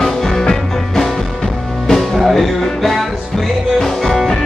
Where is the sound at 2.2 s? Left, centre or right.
Centre.